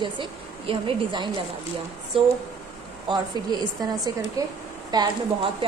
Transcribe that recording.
जैसे ये हमने डिज़ाइन लगा दिया। सो और फिर ये इस तरह से करके पैर में बहुत।